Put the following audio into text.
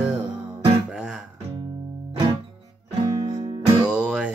Out. Oh.